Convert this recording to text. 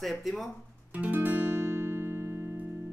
Séptimo.